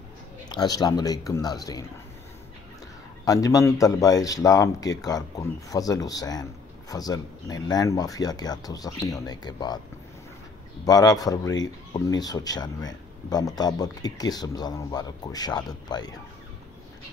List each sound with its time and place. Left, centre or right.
0.5 s a man's voice: centre
3.3 s a man's voice: centre
10.9 s a man's voice: centre